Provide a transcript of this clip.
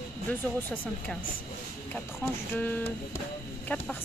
2,75 €. 4 tranches de 4 par.